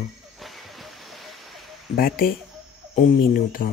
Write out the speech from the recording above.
Bate 1 minuto.